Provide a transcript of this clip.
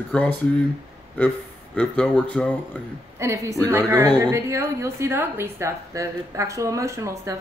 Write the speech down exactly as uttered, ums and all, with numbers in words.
The crossing, if if that works out. I, And if you see like our other video, you'll see the ugly stuff, the actual emotional stuff.